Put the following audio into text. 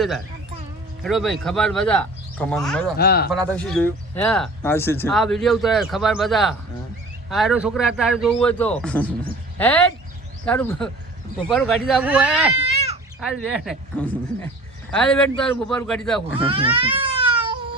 Hello ભાઈ, ખબર બધા. કમાન મજા. હા. પણ આ તમે શું જોયું? હા. હા, શું છે? આ વિડીયો ઉતારે, ખબર બધા. આરો છોકરા, તારે જોવું હોય તો હે તારું બપારું કાઢી નાખું. હે હાલ બેન, હાલ બેન, તારું બપારું કાઢી નાખું.